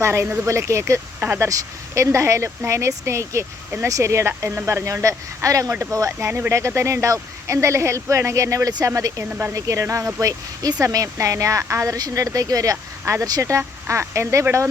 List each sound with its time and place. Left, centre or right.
0.0 s speech: right
1.2 s speech: right
1.5 s speech: right
12.7 s speech: right
13.2 s speech: right